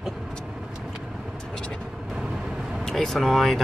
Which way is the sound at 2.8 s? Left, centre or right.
Centre.